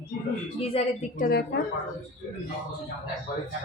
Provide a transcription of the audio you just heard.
গিজারের দিকটা দেখা।